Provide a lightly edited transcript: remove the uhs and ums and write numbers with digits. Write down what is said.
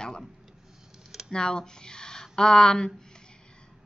Now,